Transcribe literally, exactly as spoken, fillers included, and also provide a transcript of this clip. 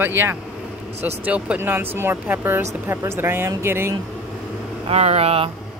But yeah, so still putting on some more peppers. The peppers that I am getting are uh,